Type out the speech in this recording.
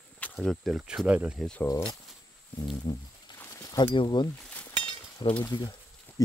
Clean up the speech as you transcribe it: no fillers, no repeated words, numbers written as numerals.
가격대를 출하를 해서 가격은 할아버지가.